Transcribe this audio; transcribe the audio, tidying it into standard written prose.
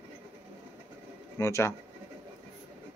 Mocha.